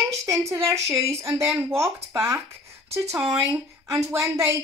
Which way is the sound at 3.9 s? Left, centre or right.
Right.